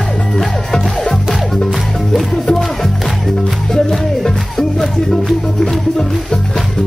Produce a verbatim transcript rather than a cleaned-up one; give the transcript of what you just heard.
Et ce soir, j'aimerais que vous fassiez beaucoup, beaucoup, beaucoup de bruit.